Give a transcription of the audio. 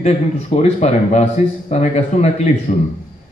Τέχνη τους χωρίς παρεμβάσεις θα αναγκαστούν να κλείσουν.